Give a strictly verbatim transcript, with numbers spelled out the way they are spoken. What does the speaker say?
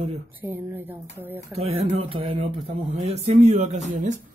Sí, no necesitamos todavía acá. Todavía no, todavía no, pero estamos medio semi de vacaciones.